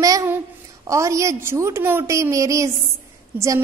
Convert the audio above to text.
मैं हूँ और ये झूठ मूठी मेरी इस जमीन।